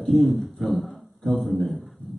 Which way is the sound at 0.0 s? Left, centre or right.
Centre.